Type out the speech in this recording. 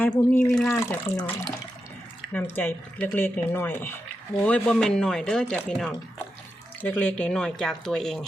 บ่มีเวลาจ้ะพี่น้อง น้ำใจเล็กๆน้อยๆโอ้ยบ่แม่นน้อยเด้อจ้ะพี่น้อง เล็กๆน้อยๆจากตัวเอง